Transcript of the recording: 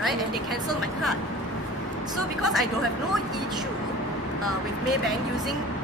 Right? And they cancel my card. So because I don't have no issue with Maybank using